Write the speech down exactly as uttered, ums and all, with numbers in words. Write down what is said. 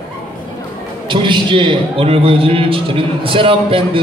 청주시지에 오늘 보여줄 주제는 세라밴드.